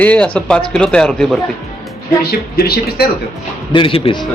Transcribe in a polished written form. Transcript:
हे असं 5 किलो तयार होते बर्फी. 150 पीस तयार होते. 150 पीस.